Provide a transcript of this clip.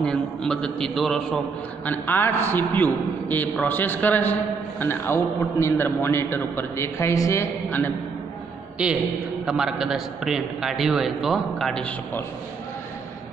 મદદથી દોરો છો અને આ સીપીયુ એ પ્રોસેસ કરે છે અને આઉટપુટની અંદર મોનિટર ઉપર દેખાય છે અને એ તમારે કદાચ પ્રિન્ટ કાઢી હોય તો કાઢી શકો છો.